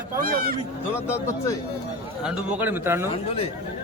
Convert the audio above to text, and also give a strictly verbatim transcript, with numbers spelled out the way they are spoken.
पाहून घ्या तुम्ही. दोन दात बच्चे. आंडू बोकड आहे मित्रांनो. अंडोले.